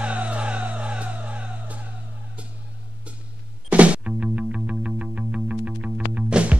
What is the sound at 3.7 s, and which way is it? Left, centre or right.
Music, right.